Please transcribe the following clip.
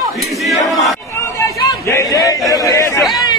జై జై తెలుగుదేశం.